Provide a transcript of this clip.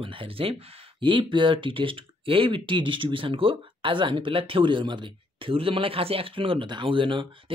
भन्दाखेरि चाहिँ यही pair T test, यही टी डिस्ट्रिब्युसनको आज हामी पहिला थ्योरीहरू मात्रै, थ्योरी त मलाई खासै एक्सप्लेन गर्न त आउँदैन।